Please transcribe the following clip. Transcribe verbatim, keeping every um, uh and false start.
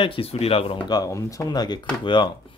기술이라 그런가 엄청나게 크고요.